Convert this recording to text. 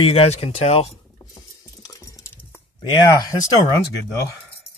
You guys can tell. But yeah, it still runs good though.